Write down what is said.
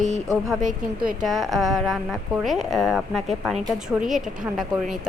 ওভাবে কিন্তু এটা রান্না করে আপনাকে পানিটা ঝরিয়ে এটা ঠান্ডা করে নিতে।